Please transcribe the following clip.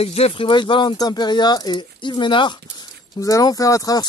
Avec Jeffrey Wade, Valentin Peria et Yves Ménard, nous allons faire la traversée.